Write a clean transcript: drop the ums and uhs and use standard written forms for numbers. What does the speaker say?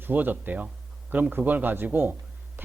주어졌대요. 그럼 그걸 가지고.